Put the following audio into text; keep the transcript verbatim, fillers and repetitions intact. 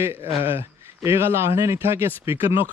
ये गल आखने नहीं था कि स्पीकर नो।